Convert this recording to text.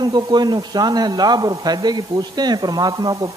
को कोई नुकसान है, लाभ और फायदे की पूछते हैं, परमात्मा को।